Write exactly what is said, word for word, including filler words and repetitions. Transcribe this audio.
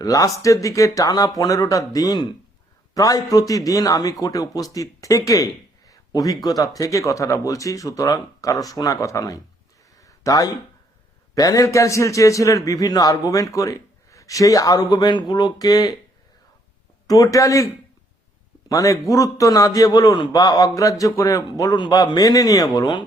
লাস্টের দিকে টানা পনেরোটা দিন প্রায় প্রতিদিন আমি কোর্টে উপস্থিত থেকে, অভিজ্ঞতা থেকে কথাটা বলছি, সুতরাং কারো শোনা কথা নয়। তাই প্যানেল ক্যান্সেল চেয়েছিলেন বিভিন্ন আর্গুমেন্ট করে, সেই আর্গুমেন্টগুলোকে টোটালি মানে গুরুত্ব না দিয়ে বলুন বা অগ্রাহ্য করে বলুন বা মেনে নিয়ে বলুন।